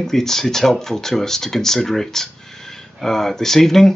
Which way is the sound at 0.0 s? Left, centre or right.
Centre.